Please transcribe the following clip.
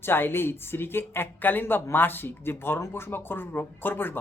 চাইলে স্ত্রীকে এককালীন বা মাসিক যে ভরণ পোষণ বা খোরপোশ।